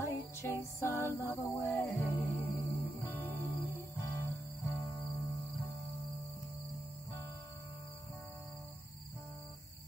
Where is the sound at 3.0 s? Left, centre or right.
Left.